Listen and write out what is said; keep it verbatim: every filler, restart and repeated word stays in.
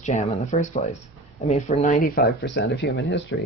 Jam in the first place. I mean, for ninety-five percent of human history.